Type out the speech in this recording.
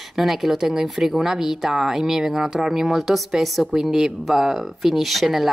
Non è che lo tengo in frigo una vita, i miei vengono a trovarmi molto spesso, quindi finisce nella